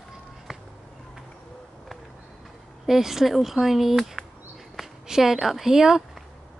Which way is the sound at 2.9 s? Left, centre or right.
Centre.